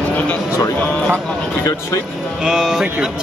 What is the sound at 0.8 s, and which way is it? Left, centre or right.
Speech, left.